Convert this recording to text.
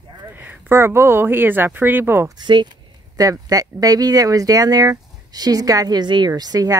For a bull, he is a pretty bull. See, that baby that was down there, she's got his ears. See how